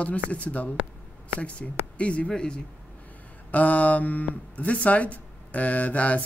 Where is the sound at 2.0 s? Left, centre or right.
Left.